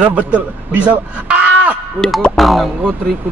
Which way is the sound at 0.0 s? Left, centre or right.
Right.